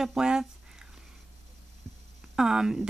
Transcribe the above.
With.